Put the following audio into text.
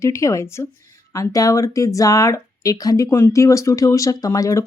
ठेवायचं आणि त्यावरती जाड एखादी कोणतीही वस्तू ठेवू शकता. माझ्याकडे.